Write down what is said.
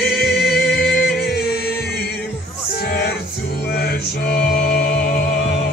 Серцю лежать.